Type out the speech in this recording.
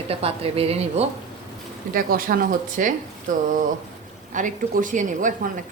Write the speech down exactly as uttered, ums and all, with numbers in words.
একটা পাত্রে বেড়ে নিব। এটা কষানো হচ্ছে, তো আর একটু কষিয়ে নিব এখন।